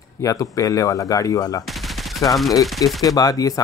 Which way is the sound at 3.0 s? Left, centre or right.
Left.